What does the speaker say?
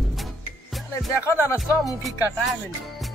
साले देखो ना सब मुखी कटा गइल।